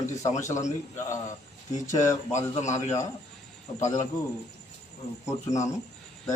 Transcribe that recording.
సమస్యలన్నీ తీర్చే బాధ్యత నాదిగా ప్రజలకు కోరుచున్నాను.